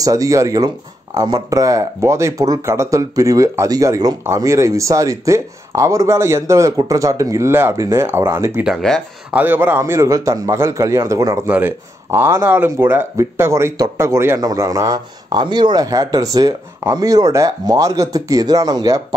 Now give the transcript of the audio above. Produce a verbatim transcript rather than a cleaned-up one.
அதிகாரிகளும் மற்ற போதைப்பொருள் கடத்தல் பிரிவு அதிகாரிகளும் அமீரை விசாரித்து அவர் மேலே எந்தவித குற்றச்சாட்டும் இல்லை அப்படின்னு அவரை அனுப்பிட்டாங்க. அதுக்கப்புறம் அமீர் அவர்கள் தன் மகள் கல்யாணத்தை கூட நடத்தினார். ஆனாலும் கூட விட்ட குறை தொட்ட குறையாக என்ன பண்ணுறாங்கன்னா, அமீரோட ஹேட்டர்ஸு, அமீரோட மார்க்கத்துக்கு எதிரானவங்க.